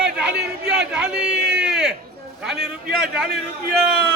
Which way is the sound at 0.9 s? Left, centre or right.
Centre.